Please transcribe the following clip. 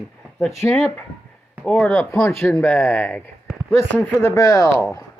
The champ or the punching bag? Listen for the bell.